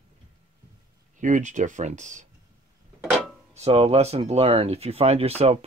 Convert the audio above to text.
Huge difference. So lesson learned, if you find yourself